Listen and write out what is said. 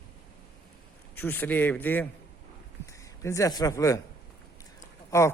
Kürsülü evdir. Birinci ətraflı.